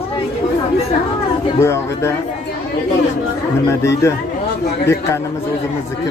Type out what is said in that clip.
Bu yog'ida nima deydi? Yiqqanimiz o'zimizniki.